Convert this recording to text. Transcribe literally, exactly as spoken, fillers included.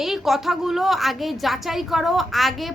এই কথাগুলো আগে যাচাই করো, আগে।